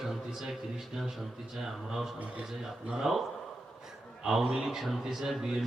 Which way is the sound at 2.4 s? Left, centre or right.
Centre.